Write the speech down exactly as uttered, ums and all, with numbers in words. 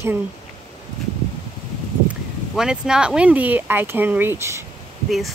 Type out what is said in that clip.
Can, when it's not windy, I can reach these.